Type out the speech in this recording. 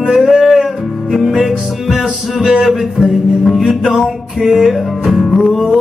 He makes a mess of everything and you don't care.